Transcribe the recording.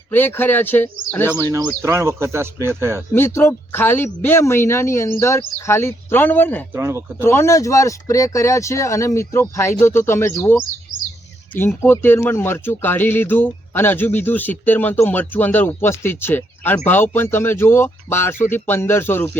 Spray કર્યા છે અને 2 મહિનામાં ત્રણ વખત આ સ્પ્રે થયા છે. મિત્રો, ખાલી 2 મહિનાની અંદર ખાલી ત્રણ વાર ને? ત્રણ વખત. ત્રણ જ વાર સ્પ્રે કર્યા છે. અને મિત્રો, ફાયદો તો તમે જુઓ, 71 મણ મરચું કાઢી લીધું અને હજુ બીજું 70 મણ તો મરચું અંદર ઉપસ્થિત છે. અને ભાવ પણ તમે જુઓ, 1200થી 1500 રૂપિયા.